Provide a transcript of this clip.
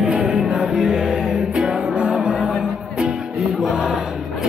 Nadie te amaba igual.